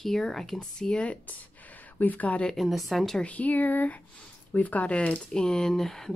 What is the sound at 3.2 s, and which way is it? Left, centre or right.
Speech, left.